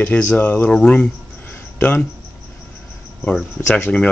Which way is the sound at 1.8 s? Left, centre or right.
Left.